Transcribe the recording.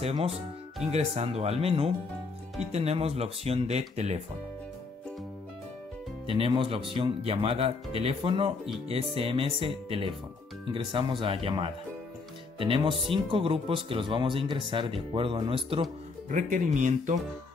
Hacemos ingresando al menú y tenemos la opción de teléfono. Tenemos la opción llamada teléfono y SMS teléfono. Ingresamos a llamada. Tenemos 5 grupos que los vamos a ingresar de acuerdo a nuestro requerimiento.